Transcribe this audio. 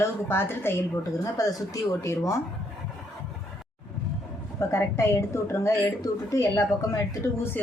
அளவுக்கு பார்த்துட்டு தையல் போட்டுக்கிறோங்க. இப்போ அதை சுற்றி ஓட்டிடுவோம். இப்போ கரெக்டாக எடுத்து விட்ருங்க. எடுத்து விட்டுட்டு எல்லா பக்கமும் எடுத்துகிட்டு ஊசி.